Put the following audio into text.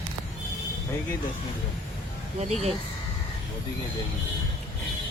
થઈ ગઈ 10 મિનિટ. વધી ગઈ. વધી ગઈ 2 મિનિટ.